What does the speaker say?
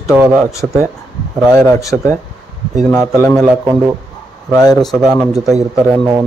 ಇಷ್ಟವಾದ ಅಕ್ಷತೆ ರಾಯರ ಅಕ್ಷತೆ. ಇದನ್ನ ತಲೆ ಮೇಲೆ ಹಾಕೊಂಡು ರಾಯರು ಸದಾ ನಮ್ಮ ಜೊತೆಗಿರ್ತಾರೆ ಅನ್ನೋ.